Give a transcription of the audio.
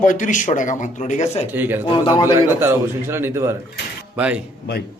3500 টাকা মাত্র, ঠিক আছে? ঠিক আছে, কোনো দামাদামি তারা অবশ্যই ইনশাআল্লাহ নিতে পারেন। ভাই। ভাই।